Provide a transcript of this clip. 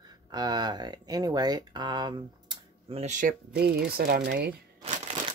Anyway, I'm going to ship these that I made.